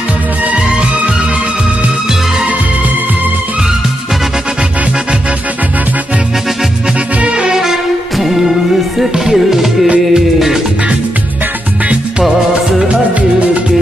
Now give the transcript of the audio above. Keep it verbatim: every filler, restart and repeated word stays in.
फूल से खिल के पास आ दिल के।